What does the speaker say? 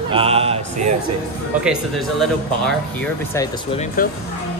Ah, I see, I see. Okay, so there's a little bar here beside the swimming pool.